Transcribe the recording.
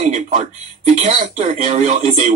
In part, the character Ariel is a